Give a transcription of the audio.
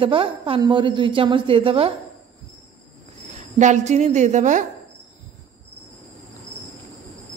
ଦେବା, ପାନମହୁରି 2 ଚାମଚ ଦେଇଦେବା, ଡାଲଚିନି ଦେଇଦେବା।